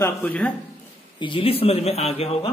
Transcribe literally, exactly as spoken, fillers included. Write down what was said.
आपको जो है इजीली समझ में आ गया होगा।